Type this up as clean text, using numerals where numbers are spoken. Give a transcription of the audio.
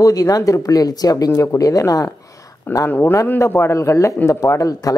விபூதி தான் திருப்புள்ளி எழுச்சி அப்படிங்கக்கூடியதை நான் உணர்ந்த பாடல்களில் இந்த பாடல் தலை.